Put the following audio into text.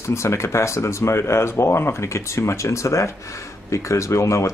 And a capacitance mode as well. I'm not going to get too much into that because we all know what